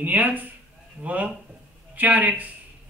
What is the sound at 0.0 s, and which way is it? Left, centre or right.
A woman's voice, right.